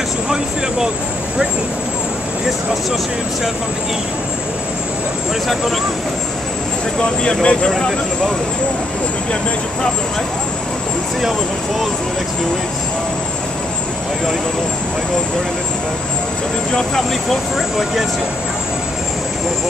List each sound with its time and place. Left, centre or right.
7.0 s speech: centre
16.7 s speech: centre
17.6 s speech: centre